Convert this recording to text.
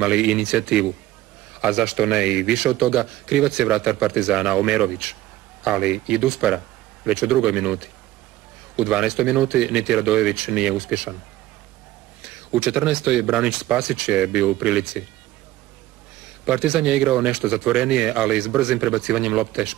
Imali inicijativu. A zašto ne i više od toga, krivac je vratar Partizana Omerović, ali i Duspara, već u drugoj minuti. U 12. minuti niti Radojević nije uspješan. U 14. Branić Spasić je bio u prilici. Partizan je igrao nešto zatvorenije, ali s brzim prebacivanjem lopte.